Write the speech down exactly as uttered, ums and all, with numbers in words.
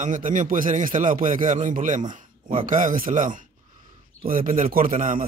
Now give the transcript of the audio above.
También puede ser en este lado, puede quedar, no hay problema. O acá, en este lado. Todo depende del corte nada más.